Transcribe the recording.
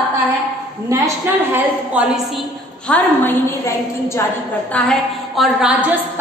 आता है। National health policy हर महीने रैंकिंग जारी करता है और राजस्थान।